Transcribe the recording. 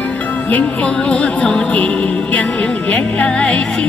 萤火虫点亮夜带。